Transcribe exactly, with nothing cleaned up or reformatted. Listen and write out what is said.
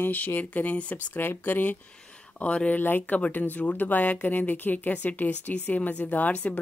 Share करें, subscribe करें और लाइक का बटन ज़रूर दबाया करें। देखिए कैसे टेस्टी से मज़ेदार से।